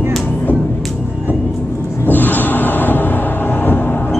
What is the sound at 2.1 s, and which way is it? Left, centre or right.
Music, left.